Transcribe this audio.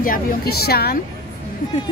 पंजाबियों की शान।